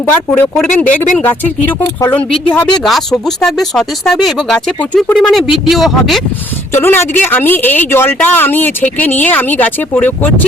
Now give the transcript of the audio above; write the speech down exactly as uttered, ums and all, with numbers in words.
দুবার প্রয়োগ করবেন, দেখবেন গাছের কীরকম ফলন বৃদ্ধি হবে, গাছ সবুজ থাকবে, সতেজ থাকবে এবং গাছে প্রচুর পরিমাণে বৃদ্ধিও হবে। চলুন আজকে আমি এই জলটা আমি ছেঁকে নিয়ে আমি গাছে প্রয়োগ করছি।